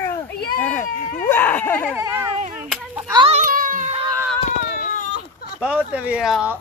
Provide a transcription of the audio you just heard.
Yeah! Oh! Both of you.